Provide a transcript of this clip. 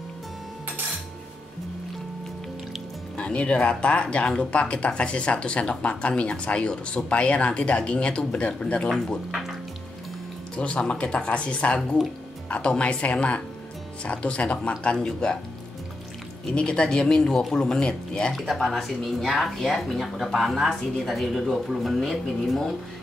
Nah, ini udah rata, jangan lupa kita kasih 1 sendok makan minyak sayur supaya nanti dagingnya tuh benar-benar lembut. Terus sama kita kasih sagu atau maizena 1 sendok makan juga. Ini kita diamin 20 menit ya. Kita panasin minyak ya, minyak udah panas, ini tadi udah 20 menit minimum.